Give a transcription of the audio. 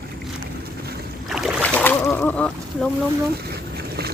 โอ้โอ้โอ้โอ้ล้มล้มล้ม